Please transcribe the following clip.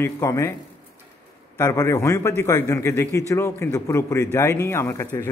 কমে। তারপরে হোমিওপ্যাথি কয়েকজনকে দেখিয়েছিল, কিন্তু পুরোপুরি যায়নি। আমার কাছে এসে।